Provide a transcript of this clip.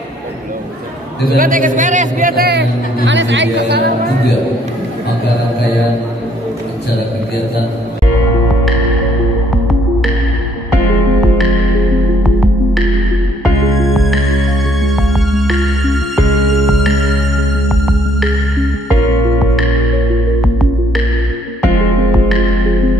Dengan Sugan teh geus beres bieu teh. Anes aing salah. 3, maka rangkaian acara kegiatan.